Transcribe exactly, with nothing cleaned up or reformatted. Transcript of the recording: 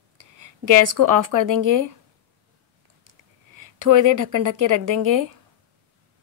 Gas को of कर देंगे। थोड़ी देर ढक्कन ढक के रख देंगे।